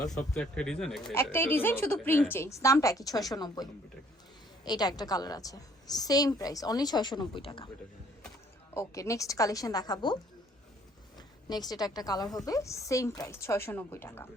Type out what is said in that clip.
সব তো একটা ডিজাইন। একটাই ডিজাইন, শুধু প্রিন্ট চেঞ্জ, দামটা কি 690। এটা একটা কালার আছে, same price, only 690 টাকা। ওকে, নেক্সট কালেকশন দেখাবো। নেক্সট এটা একটা কালার হবে, সেম প্রাইস 690 টাকা।